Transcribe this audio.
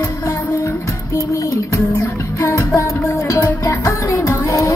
맘은 비밀이고 한번 물어볼까 오늘 뭐해?